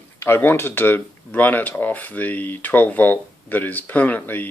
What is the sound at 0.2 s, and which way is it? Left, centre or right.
Speech, left.